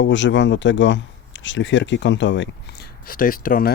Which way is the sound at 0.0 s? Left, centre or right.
Left.